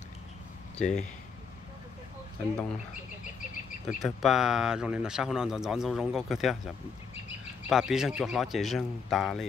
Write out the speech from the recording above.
Ces cov ntoo tawg tawg paj zoo li no, sab hauv no ntxov ntxov ntxoov zoo nkauj kawg thiab. Paj pib zeeg cua hlob ces zeeg tas li.